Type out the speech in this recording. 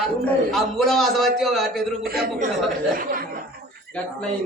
ఆ మూలవాసం వచ్చి అటు ఎదురుకుంటే. గట్ల.